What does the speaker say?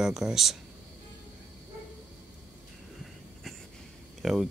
Guys. Here we